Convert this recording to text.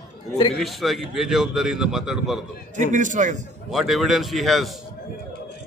ಒಬ್ಬ ಮಿನಿಸ್ಟರ್ ಆಗಿ ಬೇಜವಾಬ್ದಾರಿಯಿಂದ ಮಾತಾಡಬಾರ್ದು. ಚೀಫ್ ಮಿನಿಸ್ಟರ್ ಆಗಿದೆ. What evidence he has?